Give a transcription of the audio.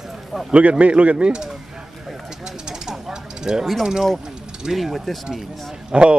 Look at me, look at me. Yeah. We don't know really what this means. Oh.